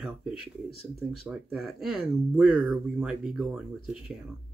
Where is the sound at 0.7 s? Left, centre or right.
Right.